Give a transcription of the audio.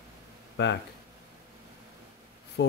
Back.